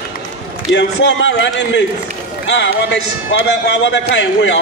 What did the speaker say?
Yɛn former running mate a wabɛka yɛn ho yɛ.